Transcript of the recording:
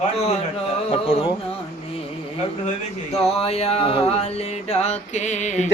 করব। দয়াল ডাকে।